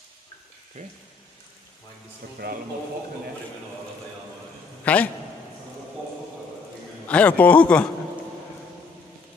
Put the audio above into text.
Okej. Pripravljamo ne? Kaj? A ja, polko.